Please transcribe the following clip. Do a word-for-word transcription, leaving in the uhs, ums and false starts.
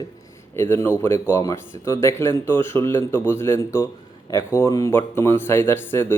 এজন্য উপরে কম আসছে। তো দেখলেন তো, শুনলেন তো, বুঝলেন তো, এখন বর্তমান সাইজ আসছে দুই।